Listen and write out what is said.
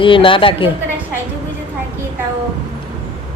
না ডাকে। সুন্দর করে সাইজে গুজে থাকি তাও।